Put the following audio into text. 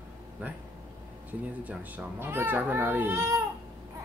来，今天是讲小猫的家在哪里？